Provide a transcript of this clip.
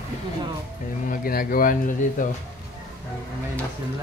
Yung mga ginagawa nila dito. Ang may sila.